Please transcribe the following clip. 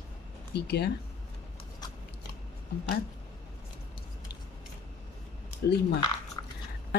3, 4, 5.